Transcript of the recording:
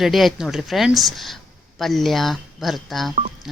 Ready ಆಯ್ತು ನೋಡಿರಿ friends, ಪಲ್ಯ, ಭರ್ತಾ.